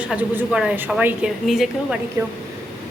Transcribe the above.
সাজুগুজু করায় সবাইকে, নিজেকেও বাড়িকেও।